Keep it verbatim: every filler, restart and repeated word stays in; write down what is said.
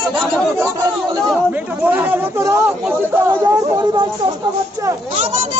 বহিরাগতরা কলেজের পরিবেশ নষ্ট করছে। আমাদের।